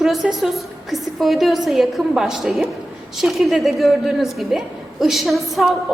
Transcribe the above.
Processus xiphoideus'a yakın başlayıp şekilde de gördüğünüz gibi ışınsal